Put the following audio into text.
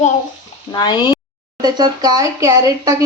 नाही, त्याच्यात काय कॅरेट टाकलं.